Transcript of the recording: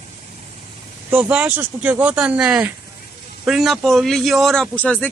Το δάσος που καιγόταν πριν από λίγη ώρα που σας δείξαμε.